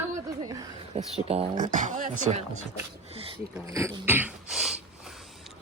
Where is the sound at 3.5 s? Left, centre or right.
Centre.